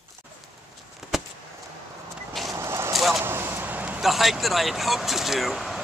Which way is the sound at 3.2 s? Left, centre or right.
Right.